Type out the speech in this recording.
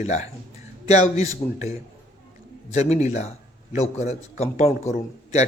आहे. त्या 20 गुंठे जमिनीला लवकरच कंपाऊंड करून त्या.